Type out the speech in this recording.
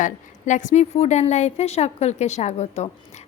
Lakshmi food and লাইফে সকলকে স্বাগত।